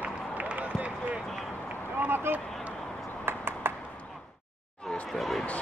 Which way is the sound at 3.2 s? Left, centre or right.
Right.